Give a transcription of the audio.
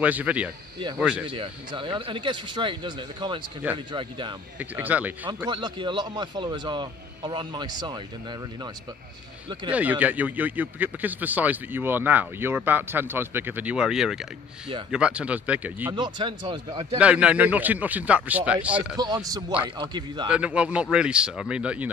Where's your video? Where is Yeah, where's your it? video? Exactly. And it gets frustrating, doesn't it? The comments can really drag you down. Exactly. I'm quite lucky. A lot of my followers are on my side and they're really nice. But looking at... You because of the size that you are now, you're about 10 times bigger than you were a year ago. Yeah. You're about 10 times bigger. I'm not 10 times, but I'm definitely No, not in that respect. But I've put on some weight, I'll give you that. No, well, not really, sir. I mean, you know.